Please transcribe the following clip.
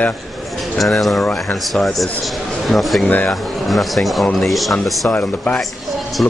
And then on the right hand side there's nothing there, nothing on the underside. On the back.